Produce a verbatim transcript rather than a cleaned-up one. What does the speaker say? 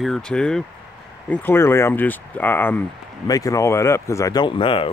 Here too. And clearly I'm just, I, I'm making all that up because I don't know.